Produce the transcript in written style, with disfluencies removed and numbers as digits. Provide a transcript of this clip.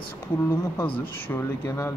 Kurulumu hazır. Şöyle genel